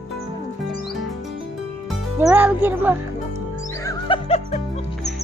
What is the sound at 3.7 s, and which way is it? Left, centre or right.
Music, centre.